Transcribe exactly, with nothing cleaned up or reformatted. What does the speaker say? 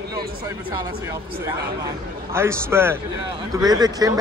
Not the same mentality after seeing that, man. I swear, the way they came back.